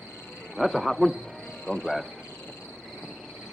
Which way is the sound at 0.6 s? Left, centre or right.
Centre.